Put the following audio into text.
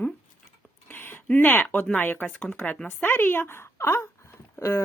Не одна якась конкретна серія, а